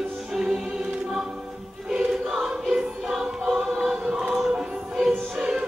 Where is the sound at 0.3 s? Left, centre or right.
Centre.